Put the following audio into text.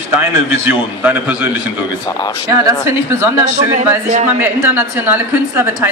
Deine Vision, deine persönlichen, Birgit? Ja, das finde ich besonders schön, weil sich immer mehr internationale Künstler beteiligen.